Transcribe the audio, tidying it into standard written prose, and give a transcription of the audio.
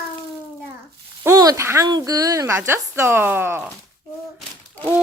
응, 당근 맞았어.